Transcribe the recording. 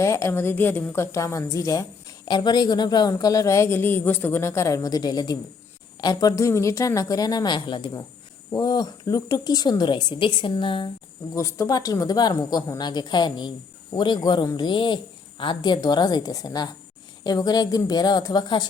এর মধ্যে দিয়ে দিব কয়েকটা আমান জিরা। এরপর এগুলো ব্রাউন কালার হয়ে গেলে গোস্ত গুনা কারার মধ্যে ঢেলে দিব। এরপর 2 মিনিট রান্না করে নামায় হেলা দিব। ও লুকটা কি সুন্দর আইছে দেখছেন না? গোস্ত বাটির মধ্যে বারমু কখন, আগে খায়া নেই। ওরে গরম রে, হাত দিয়ে ধরা যাইতেছে না। এবার করে একদিন বেড়া অথবা খাসি।